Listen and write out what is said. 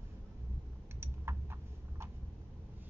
(no speech)